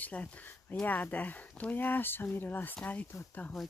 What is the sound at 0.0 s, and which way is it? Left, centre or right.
Speech, left.